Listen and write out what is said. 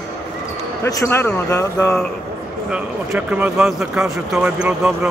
Neću naravno da očekujem od vas da kažete ovo je bilo dobro,